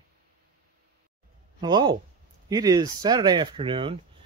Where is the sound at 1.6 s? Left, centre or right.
Centre.